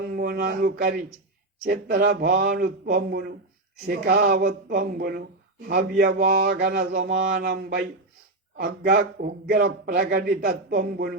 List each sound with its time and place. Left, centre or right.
0.1 s a man's voice: right
6.0 s a sound: right
7.5 s a man's voice: right